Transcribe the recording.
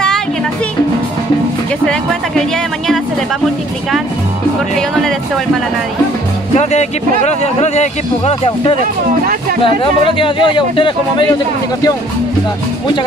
A alguien así, que se den cuenta que el día de mañana se les va a multiplicar, porque yo no le deseo el mal a nadie. Gracias equipo, gracias equipo, gracias a ustedes. Le damos gracias a Dios y a ustedes como medios de comunicación. Muchas